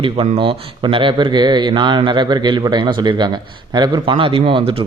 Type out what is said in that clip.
பண்ணணும்? இப்போ நிறைய பேருக்கு, நான் நிறைய பேர் கேள்விப்பட்டவங்கலாம் சொல்லியிருக்காங்க, நிறைய பேர் பணம் அதிகமாக வந்துட்டு.